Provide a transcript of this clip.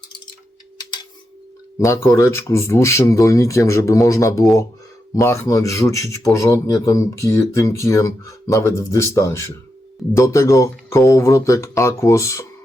Na koreczku z dłuższym dolnikiem, żeby można było machnąć, rzucić porządnie tym kijem nawet w dystansie. Do tego kołowrotek Aquos.